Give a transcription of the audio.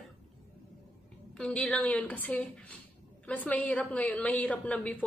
Hindi lang yun kasi mas mahirap ngayon, mahirap na before.